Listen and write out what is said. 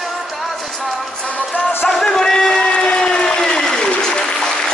掌声鼓励。